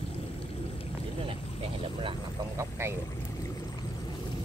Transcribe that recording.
Dính nữa nè, đây hay lụm là nằm trong gốc cây rồi.